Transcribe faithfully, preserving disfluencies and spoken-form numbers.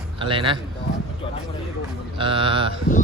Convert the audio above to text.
อะไรนะ เอ่อ